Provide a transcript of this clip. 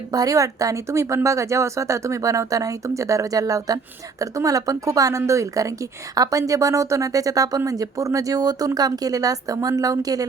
भारी वाटतं. आणि तुम्ही पण बघा, जेव्हा स्वतः तुम्ही बनवताना आणि तुमच्या दरवाजाला लावता तर तुम्हाला पण खूप आनंद होईल, कारण की आपण जे बनवतो ना त्याच्यात आपण म्हणजे पूर्ण जीव ओतून काम केलेलं असतं, मन लावून केलेलं.